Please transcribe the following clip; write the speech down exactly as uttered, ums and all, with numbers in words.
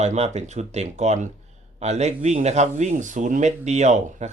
อยมาเป็นชุดเต็มก่อน อ่าเลขวิ่งนะครับวิ่งศูนย์เม็ดเดียวนะ